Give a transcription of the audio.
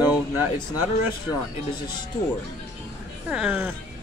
No, it's not a restaurant. It is a store. Uh-uh.